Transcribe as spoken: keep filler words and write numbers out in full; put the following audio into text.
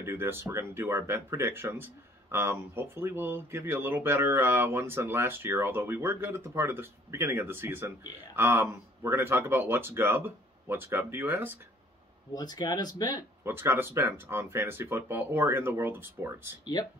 Do this. We're gonna do our bent predictions. Um, hopefully we'll give you a little better uh, ones than last year, although we were good at the part of the beginning of the season. Yeah. Um, we're gonna talk about what's gub. What's gub, do you ask? What's got us bent? What's got us bent on fantasy football or in the world of sports? Yep.